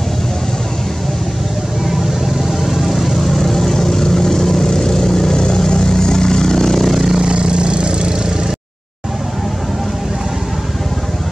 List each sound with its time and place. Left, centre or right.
2.6 s vehicle: centre
3.5 s vehicle: centre
6.9 s vehicle: centre
7.2 s vehicle: right